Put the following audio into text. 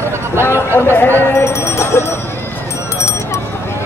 On the head.